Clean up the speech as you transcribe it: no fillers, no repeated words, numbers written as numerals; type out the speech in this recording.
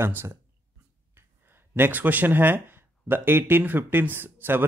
Answer. Next question है, the 1857।